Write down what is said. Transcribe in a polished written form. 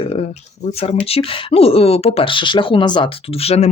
Лицар мечів. Ну, по-перше, шляху назад тут вже немає.